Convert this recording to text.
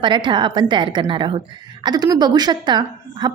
पराठा आपण तयार करणार आहोत. आता तुम्ही बघू शकता, हा.